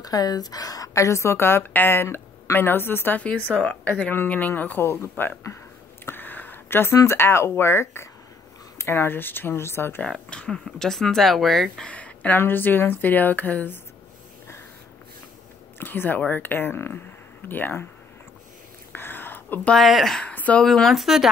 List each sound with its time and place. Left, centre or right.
0.0 s a woman's voice: left
3.4 s a woman's voice: left
6.0 s a sound: left
7.1 s a woman's voice: left
10.0 s speech: centre
11.8 s a sound: left
12.4 s a woman's voice: left
15.8 s a woman's voice: left
18.9 s a sound: left
19.7 s speech: centre
20.3 s a sound: left
20.6 s speech: centre